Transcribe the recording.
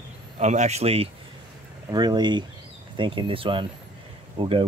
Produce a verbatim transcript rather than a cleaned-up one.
I'm actually really thinking this one will go.